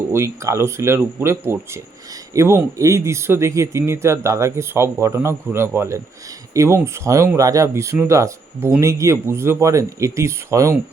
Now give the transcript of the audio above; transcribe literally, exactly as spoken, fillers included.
ওই কালো শিলার উপরে পড়ছে এবং এই দৃশ্য দেখে তিনি তার দাদাকে সব ঘটনা ঘুরে বলেন এবং স্বয়ং রাজা বিষ্ণুদাস বনে গিয়ে বুঝতে পারেন এটি স্বয়ং।